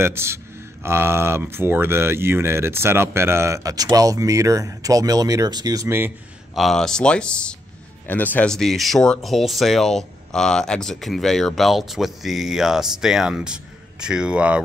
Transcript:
For the unit. It's set up at a 12 millimeter, excuse me, slice. And this has the short wholesale exit conveyor belt with the stand to